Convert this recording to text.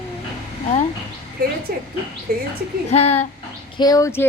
হ্যাঁ। খেয়েছে একটু, খেয়েছে কি? হ্যাঁ, খেয়েওছে।